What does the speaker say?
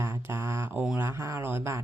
จ้าองค์ละ500 บาท